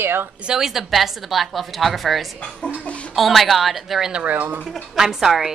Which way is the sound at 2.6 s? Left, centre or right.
Left.